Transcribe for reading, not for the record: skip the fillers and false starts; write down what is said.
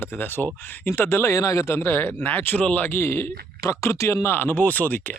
So ಇಂಥದ್ದೆಲ್ಲ ಏನಾಗುತ್ತೆ ಅಂದರೆ, ನ್ಯಾಚುರಲ್ಲಾಗಿ ಪ್ರಕೃತಿಯನ್ನು ಅನುಭವಿಸೋದಕ್ಕೆ.